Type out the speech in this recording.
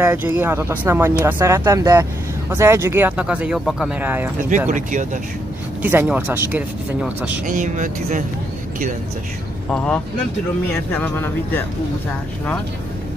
LG G6-ot azt nem annyira szeretem, de az LG G6-nak azért jobb a kamerája. Ez mikori kiadás? 18-as, 2018-as. Enyém 19-es. Aha. Nem tudom, mi értelme van a videózásnak.